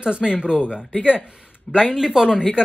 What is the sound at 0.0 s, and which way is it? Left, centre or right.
Speech, right.